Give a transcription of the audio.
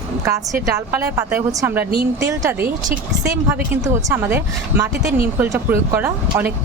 গাছের ডালপালায় পাতায় হচ্ছে আমরা নিম তেলটা দিই, ঠিক সেমভাবে কিন্তু হচ্ছে আমাদের মাটিতে নিম খোলটা প্রয়োগ করা অনেক।